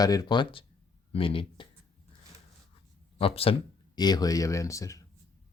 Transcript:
4-এর 5 minute. Option A হয়ে যাবে answer.